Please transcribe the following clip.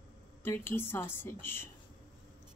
Turkey sausage.